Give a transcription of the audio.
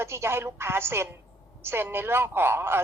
ที่จะให้ลูกค้าเซ็นในเรื่องของ